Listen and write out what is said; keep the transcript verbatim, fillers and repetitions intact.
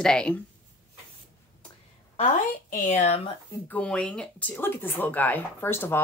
Today, I am going to look at this little guy. First of all,